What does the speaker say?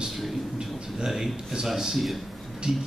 History until today, as I see it, deeply.